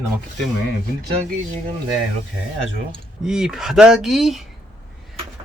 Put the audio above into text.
남았기 때문에 문짝이 지금 네, 이렇게 아주 이 바닥이.